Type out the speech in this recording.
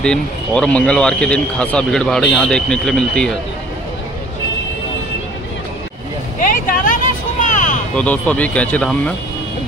दिन और मंगलवार के दिन खासा भीड़ भाड़ यहाँ देखने के लिए मिलती है। तो दोस्तों अभी कैंची धाम में।